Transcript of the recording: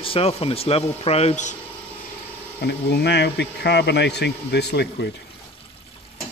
Itself on its level probes, and it will now be carbonating this liquid.